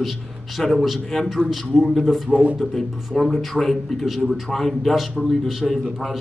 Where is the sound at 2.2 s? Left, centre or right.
Right.